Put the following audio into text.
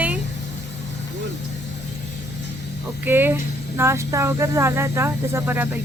Okay, नाश्ता वगैरे झाला आता तसा बऱ्यापैकी.